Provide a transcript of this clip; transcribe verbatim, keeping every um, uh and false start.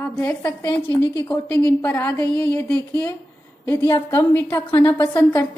आप देख सकते हैं चीनी की कोटिंग इन पर आ गई है। ये देखिए, यदि आप कम मीठा खाना पसंद करते